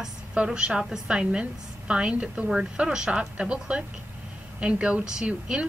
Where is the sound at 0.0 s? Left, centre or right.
Centre.